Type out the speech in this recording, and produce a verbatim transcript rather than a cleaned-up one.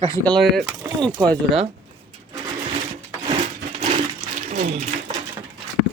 আকাশি কালারের কয় জোড়া।